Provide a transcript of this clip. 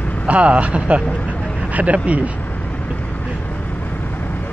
Ah, hadapi.